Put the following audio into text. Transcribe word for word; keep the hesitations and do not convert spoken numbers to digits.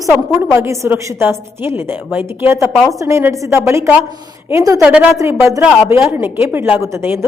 ಸಂಪೂರ್ಣವಾಗಿ ಸುರಕ್ಷಿತ ಸ್ಥಿತಿಯಲ್ಲಿದೆ. ವೈದ್ಯಕೀಯ ತಪಾಸಣೆ ನಡೆಸಿದ ಬಳಿಕ ಇಂದು ತಡರಾತ್ರಿ ಭದ್ರಾ ಅಭಯಾರಣ್ಯಕ್ಕೆ ಬಿಡಲಾಗುತ್ತದೆ ಎಂದು.